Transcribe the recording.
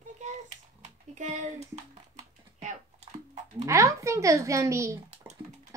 I guess. Because, yeah. I don't think there's gonna be.